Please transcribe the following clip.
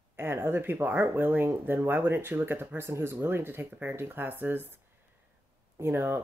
and other people aren't willing, then why wouldn't you look at the person who's willing to take the parenting classes? You know,